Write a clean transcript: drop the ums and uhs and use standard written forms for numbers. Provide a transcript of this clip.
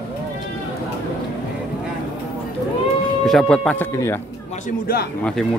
Bisa buat pajak ini ya. Masih muda. Masih muda.